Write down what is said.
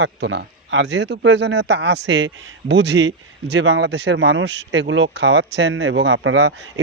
থাকতো না। আর যেহেতু প্রয়োজনীয়তা আছে, বুঝি যে বাংলাদেশের মানুষ এগুলো খাওয়াচ্ছেন এবং আপনারা।